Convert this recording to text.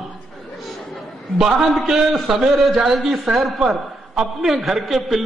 बांध के सवेरे जाएगी सैर पर, अपने घर के पिल्लों।